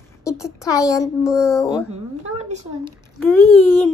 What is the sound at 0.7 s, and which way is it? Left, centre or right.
Speech, centre.